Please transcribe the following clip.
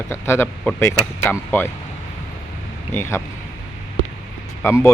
ถ้าจะปลดเบรกก็คือกำปล่อย นี่ครับ ปั๊มบน